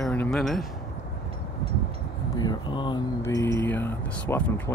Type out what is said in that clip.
In a minute, we are on the Swaffham